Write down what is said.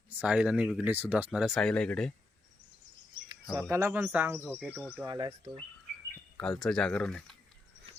साहिल आणि विघ्नेश सुद्धा असणार आहे. साहिल आहे इकडे. हा बघा. स्वतःला पण सांग, झोपेतून उठून आलायस तो. कालचं जागरण आहे.